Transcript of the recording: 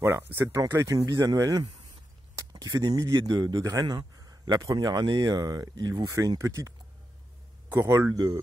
Voilà, cette plante-là est une bisannuelle qui fait des milliers de graines. La première année, il vous fait une petite corolle de